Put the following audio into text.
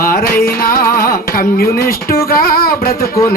వారైనా కమ్యూనిస్టుగా బ్రతుకు.